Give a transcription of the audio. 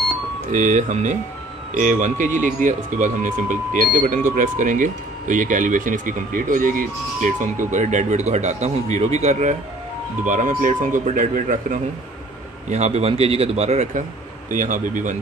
हमने 1 kg लिख दिया। उसके बाद हमने सिंपल टेयर के बटन को प्रेस करेंगे तो ये कैलिब्रेशन इसकी कंप्लीट हो जाएगी। प्लेटफॉर्म के ऊपर डेड वेट को हटाता हूँ, 0 भी कर रहा है। दोबारा मैं प्लेटफॉर्म के ऊपर डेड वेट रख रहा हूँ, यहाँ पे 1 kg का दोबारा रखा तो यहाँ पे भी 1।